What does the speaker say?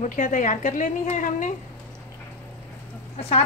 मुठिया तैयार कर लेनी है हमने। साथ।